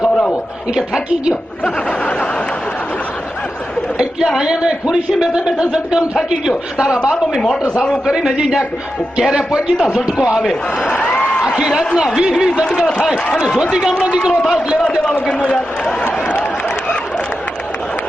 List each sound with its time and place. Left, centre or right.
1.6 s a man's voice: left
4.4 s a man's voice: centre
8.0 s a man's voice: centre
9.9 s a man's voice: centre
10.5 s a man's voice: centre
11.0 s a sound: left
11.4 s a sound: right
12.2 s a man's voice: centre
12.8 s a man's voice: centre
14.0 s speech: right
15.0 s a man's voice: left
16.2 s a sound: left